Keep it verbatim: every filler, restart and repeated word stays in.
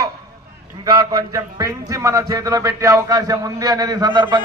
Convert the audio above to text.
ఇంకా కొంచెం పెంచి మన చేతిలో పెట్టే అవకాశం ఉంది అనేది సందర్భంగా.